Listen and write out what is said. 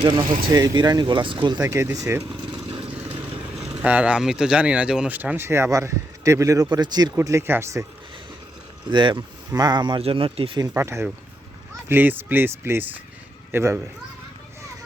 জন্য হচ্ছে এই বিরিয়ানিগুলো স্কুল থেকে দিছে। আর আমি তো জানি না যে অনুষ্ঠান, সে আবার টেবিলের উপরে চিরকুট লিখে আসছে যে মা আমার জন্য টিফিন পাঠায়ও, please please please, এভাবে।